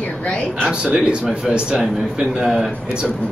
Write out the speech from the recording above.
Here, right? Absolutely, it's my first time. It's a